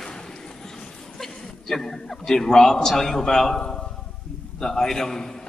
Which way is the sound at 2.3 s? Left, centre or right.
Centre.